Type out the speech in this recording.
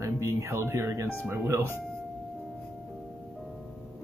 I'm being held here against my will.